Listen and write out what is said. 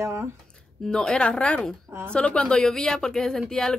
No, era raro. Ajá. Solo cuando llovía porque se sentía algo.